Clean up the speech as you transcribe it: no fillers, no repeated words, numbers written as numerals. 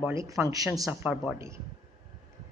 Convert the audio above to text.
Functions of our body.